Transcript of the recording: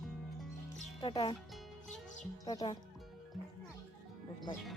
Tata. Tata. Bye.